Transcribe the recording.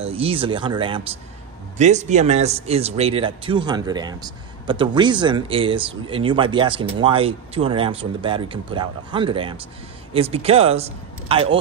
Easily 100 amps. This BMS is rated at 200 amps. But the reason is, and you might be asking why 200 amps when the battery can put out 100 amps, is because I